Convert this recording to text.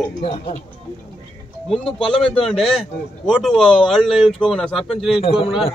ముందు పొలం ఇద్దామండి, ఓటు వాళ్ళు వేయించుకోమన్నా, సర్పంచ్ వేయించుకోమన్నా.